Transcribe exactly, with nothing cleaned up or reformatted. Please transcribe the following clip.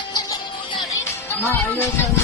Maayos.